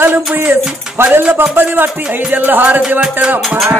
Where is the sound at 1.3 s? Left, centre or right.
Right.